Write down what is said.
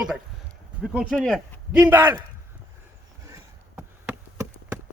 Środek. Wykończenie. Gimbal!